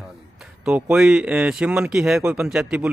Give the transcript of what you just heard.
तो कोई सिमन की है, कोई पंचायती बुल।